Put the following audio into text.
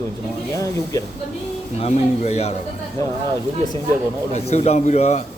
ကျွန်တော်အရမ်းရုပ်ပျက်တယ် 9မိနစ်ပဲရတော့ပါ အဲ့ရုပ်ပျက်ဆင်းပျက်ပေါ့နော်အဲ့လို ဆူတောင်းပြီးတော့။